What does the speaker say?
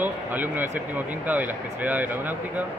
Alumno de séptimo quinta de la especialidad de aeronáutica.